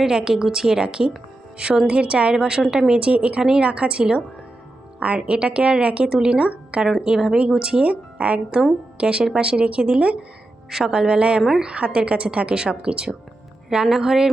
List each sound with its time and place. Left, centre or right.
0.0 s a woman's voice: centre; by 6.1 s right
6.1 s a woman's voice: right
7.0 s a woman's voice: centre
10.8 s a woman's voice: centre
13.7 s a woman's voice: centre